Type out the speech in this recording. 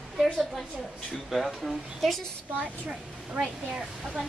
There's a bunch of two bathrooms. There's a spot right there. A bunch.